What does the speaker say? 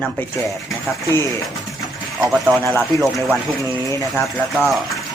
นำไปแจกนะครับที่ อบต.นาราภิรมย์ในวันพรุ่งนี้นะครับ แล้วก็